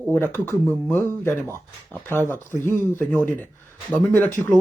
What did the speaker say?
အိၣ်ဝဲဒၣ်ခုၣ်ခုၣ်မုာ်မုာ်ယါန့ၣ်မး အဖျါသးသယုၢ်သညိဒ်န့ၣ်. ဒီးမ့မ့ၢ်လၢထံကျိ